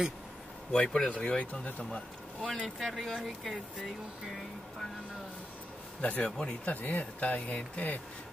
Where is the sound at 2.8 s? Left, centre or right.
Centre.